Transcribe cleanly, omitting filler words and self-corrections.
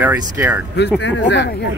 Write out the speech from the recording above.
Very scared. Whose pen is that?